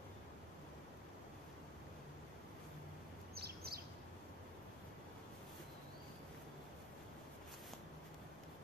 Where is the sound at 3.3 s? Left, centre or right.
Right.